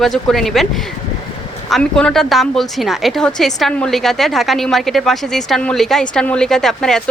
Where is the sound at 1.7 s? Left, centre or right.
Centre.